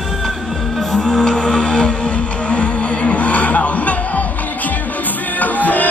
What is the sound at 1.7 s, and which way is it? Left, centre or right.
Music, left.